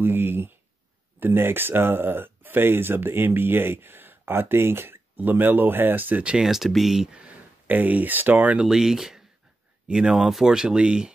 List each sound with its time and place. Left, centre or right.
0.0 s speech: right
5.1 s speech: right
6.3 s speech: centre
7.6 s speech: right
8.6 s speech: centre